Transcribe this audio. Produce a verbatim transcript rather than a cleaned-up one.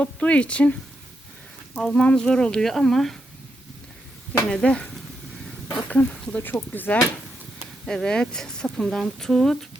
Koptuğu için almam zor oluyor ama yine de bakın, bu da çok güzel. Evet, sapından tut.